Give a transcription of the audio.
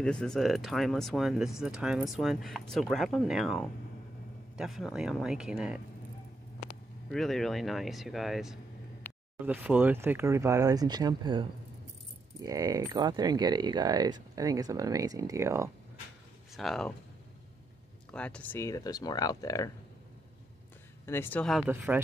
This is a timeless one. This is a timeless one. So grab them now. Definitely, I'm liking it. Really, really nice, you guys. The Fuller Thicker Revitalizing Shampoo. Yay, go out there and get it, you guys. I think it's an amazing deal. So, glad to see that there's more out there. And they still have the fresh